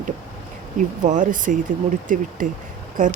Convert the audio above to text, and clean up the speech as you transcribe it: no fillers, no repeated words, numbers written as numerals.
இவ்வாறு செய்து முடித்துவிட்டு.